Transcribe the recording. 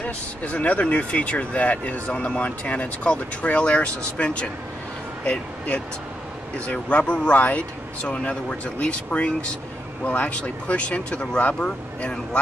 This is another new feature that is on the Montana. It's called the TrailAire suspension. It is a rubber ride, so in other words, the leaf springs will actually push into the rubber and